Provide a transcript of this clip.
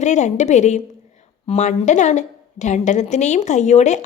ഇവരെ രണ്ടുപേരെയും. മണ്ടനാണ്, രണ്ടെണ്ണത്തിനെയും കയ്യോടെ.